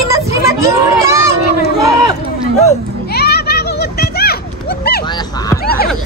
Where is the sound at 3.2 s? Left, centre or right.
Left.